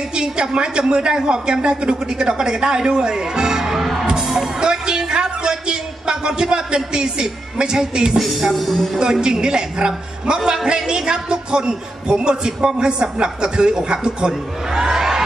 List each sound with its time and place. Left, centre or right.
0.1 s a woman's voice: right
8.5 s speech: centre
9.0 s a woman's voice: centre